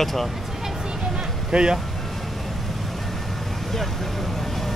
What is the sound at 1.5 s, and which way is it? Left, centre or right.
Speech, right.